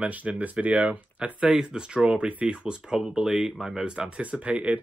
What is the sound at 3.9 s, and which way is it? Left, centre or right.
Speech, right.